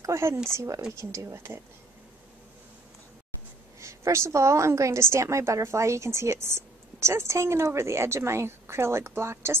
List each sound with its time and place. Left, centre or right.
0.0 s a woman's voice: right
3.8 s a woman's voice: right